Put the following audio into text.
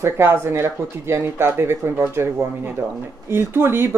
Case, nella quotidianità, deve coinvolgere uomini e donne. Il tuo libro